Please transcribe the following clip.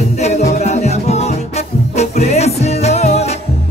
Vendedora de amor, ofrecedora.